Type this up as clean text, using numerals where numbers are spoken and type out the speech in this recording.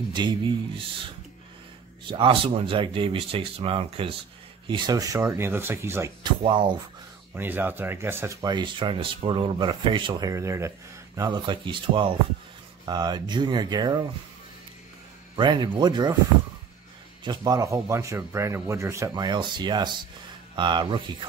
Davies. It's awesome when Zach Davies takes the mound because he's so short and he looks like he's like 12 when he's out there. I guess that's why he's trying to sport a little bit of facial hair there to not look like he's 12. Junior Guerrero. Brandon Woodruff. Just bought a whole bunch of Brandon Woodruffs at my LCS rookie.